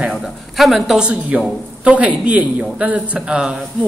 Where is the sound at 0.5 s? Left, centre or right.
Centre.